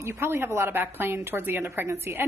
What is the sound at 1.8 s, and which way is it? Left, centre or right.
Speech, right.